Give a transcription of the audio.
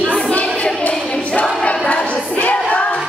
С нетерпением ждём, когда же света.